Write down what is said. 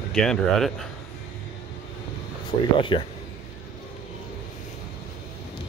A gander at it before you got here.